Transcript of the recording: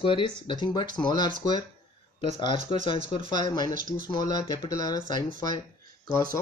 Square is nothing but small r square plus r square sin square phi minus 2 small r capital R sin phi cos.